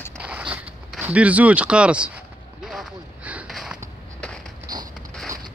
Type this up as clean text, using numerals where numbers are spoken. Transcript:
دير زوج قارص.